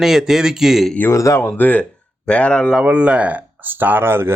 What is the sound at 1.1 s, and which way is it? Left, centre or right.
Speech, left.